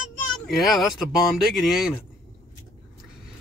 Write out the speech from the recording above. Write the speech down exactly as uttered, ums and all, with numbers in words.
Yeah, that's the bomb diggity, ain't it?